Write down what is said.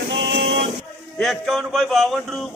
51 रुपये, 52 रुपये.